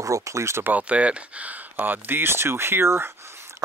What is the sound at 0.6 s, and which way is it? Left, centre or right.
Speech, right.